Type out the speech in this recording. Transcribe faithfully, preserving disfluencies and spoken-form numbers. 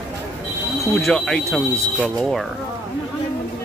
Puja items galore.